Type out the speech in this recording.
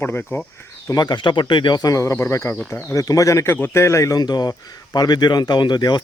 ಪಡಬೇಕು, ತುಂಬ ಕಷ್ಟಪಟ್ಟು ಈ ದೇವಸ್ಥಾನದ ಹತ್ರ ಬರಬೇಕಾಗುತ್ತೆ. ಅದೇ ತುಂಬ ಜನಕ್ಕೆ ಗೊತ್ತೇ ಇಲ್ಲ ಇಲ್ಲೊಂದು ಪಾಳ್ಬಿದ್ದಿರೋಂಥ ಒಂದು ದೇವಸ್ಥಾನ.